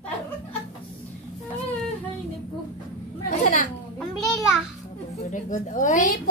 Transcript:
Ay, naku. Asa na? Umbrella. Very good. Oy.